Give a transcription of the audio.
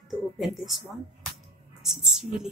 To open this one because it's really